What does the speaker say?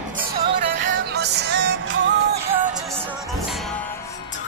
초라한 모습 보여줄 순 없어.